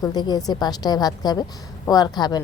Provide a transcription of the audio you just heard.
School থেকে এসে 5টায় ভাত খাবে, ও আর খাবে না।